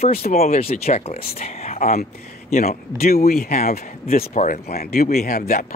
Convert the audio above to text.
First of all, there's a checklist. You know, do we have this part of the plan? Do we have that part?